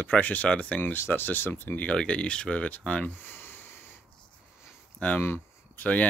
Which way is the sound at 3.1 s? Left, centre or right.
Left.